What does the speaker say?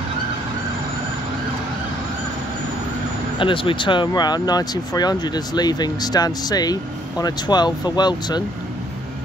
And as we turn round, 19300 is leaving stand C on a 12 for Welton.